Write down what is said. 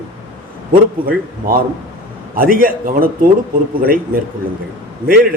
பொறுப்புகள் மாறும். அதிக கவனத்தோடு பொறுப்புகளை மேற்கொள்ளுங்கள். மேலிட.